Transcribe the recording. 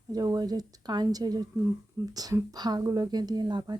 যে ও যে কাঁদছে, যে পাগুলোকে দিয়ে লাফাচ্ছে।